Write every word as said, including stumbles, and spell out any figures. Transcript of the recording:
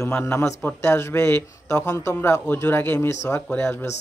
জুমার নামাজ পড়তে আসবে তখন তোমরা অজুর আগে মিসওয়াক করে আসবে।